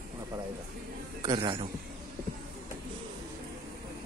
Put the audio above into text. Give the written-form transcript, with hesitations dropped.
Una paradeta. Qué raro.